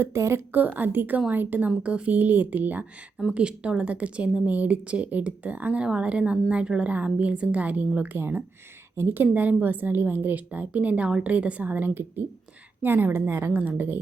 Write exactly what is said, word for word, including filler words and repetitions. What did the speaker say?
തിരക്ക് അധികമായിട്ട് നമുക്ക് ഫീൽ ചെയ്യത്തില്ല. നമുക്കിഷ്ടമുള്ളതൊക്കെ ചെന്ന് മേടിച്ച് എടുത്ത് അങ്ങനെ വളരെ നന്നായിട്ടുള്ളൊരു ആംബിയൻസും കാര്യങ്ങളൊക്കെയാണ്. എനിക്കെന്തായാലും പേഴ്സണലി ഭയങ്കര ഇഷ്ടമായി. പിന്നെ എന്റെ ഓൾട്ടർ ചെയ്ത സാധനം കിട്ടി. ഞാൻ അവിടെ നിന്ന് ഇറങ്ങുന്നുണ്ട്.